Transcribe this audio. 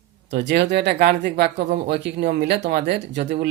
তো যেহেতু এটা গাণিতিক বাক্য এবং ঐকিক নিয়ম মিলে তোমাদের যদি